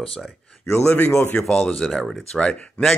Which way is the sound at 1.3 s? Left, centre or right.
Centre.